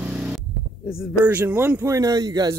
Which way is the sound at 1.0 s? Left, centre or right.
Centre.